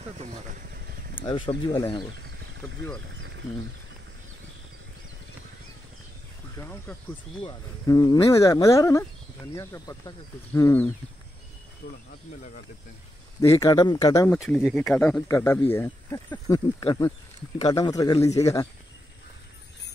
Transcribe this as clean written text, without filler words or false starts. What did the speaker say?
तुम्हारा? अरे सब्जी वाले हैं वो। सब्जी वाला। गांव का खुशबू आ रहा है। नहीं मजा आ रहा है ना? धनिया का पत्ता का खुशबू। थोड़ा हाथ में लगा लेते हैं। देखिए कांटा कांटा मत छू लीजिएगा, कांटा कांटा भी है। कांटा मत रगड़ लीजिएगा।